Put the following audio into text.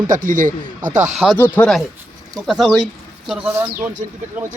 टाकलेली आहे. आता हा जो थर आहे तो कसा होईल, सर्वसाधारण 2 सेंटीमीटर म्हणजे.